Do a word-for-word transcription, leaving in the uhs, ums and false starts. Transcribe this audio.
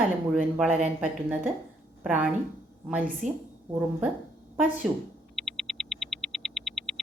മുഴുവൻ വളരാൻ പറ്റുന്നത്? പ്രാണി, മത്സ്യം, ഉറുമ്പ്, പശു.